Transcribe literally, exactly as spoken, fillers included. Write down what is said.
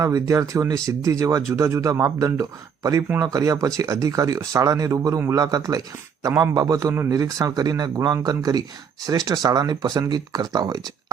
વિદ્યાર્થીઓની સિદ્ધિ જેવા જુદા જુદા માપદંડો પરિપૂર્ણ કર્યા પછી અધિકારીઓ શાળાની રૂબરૂ મુલાકાત લઈ તમામ બાબતોનું નિરીક્ષણ કરીને ગુણાંકન કરી શ્રેષ્ઠ શાળાની પસંદગી કરતા હોય છે.